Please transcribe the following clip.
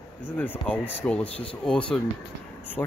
Isn't this old school? It's just awesome. It's like